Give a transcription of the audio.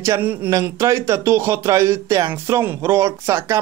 ចិននឹងត្រូវទទួលខុសត្រូវទាំងស្រុងរាល់សក